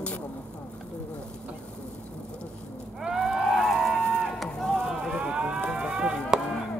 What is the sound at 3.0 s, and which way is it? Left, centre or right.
Livestock, centre.